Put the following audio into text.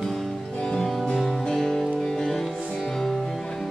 (no speech)